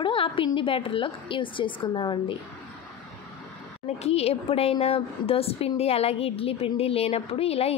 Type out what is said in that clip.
ఆ పిండి బ్యాటర్లో యూస్ చేసుకుందామండి. మనకి ఎప్పుడైనా దోశ పిండి అలాగే ఇడ్లీ పిండి లేనప్పుడు ఇలా.